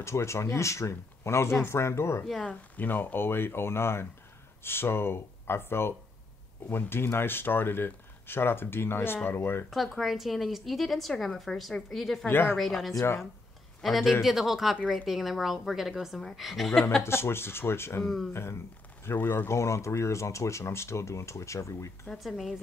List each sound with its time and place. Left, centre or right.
0.0 s speech: left
2.4 s speech: left
9.9 s a woman's voice: centre
12.3 s speech: left
12.5 s a woman's voice: centre
13.0 s speech: left
13.7 s a woman's voice: centre
17.0 s speech: left
18.0 s a woman's voice: centre
18.3 s speech: left
19.5 s speech: left
22.0 s a woman's voice: centre